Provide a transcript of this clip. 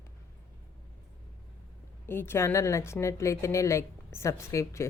ఈ channel నచ్చినట్లయితేనే like, subscribe.